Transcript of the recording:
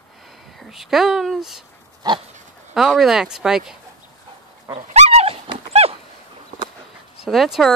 Here she comes. Oh, relax, Spike. So that's her.